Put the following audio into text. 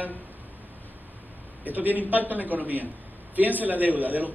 Esto tiene impacto en la economía. Fíjense la deuda de los